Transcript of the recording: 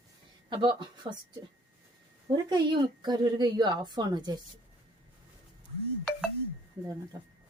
അപ്പോൾ ഫസ്റ്റ് ഒരു കൈ മുക്കാലും ഒരു കൈ ഹാഫാണ് വിചാരിച്ചു. എന്താണ് കേട്ടോ.